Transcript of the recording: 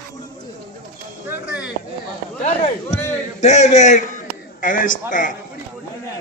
Third raid Aresta.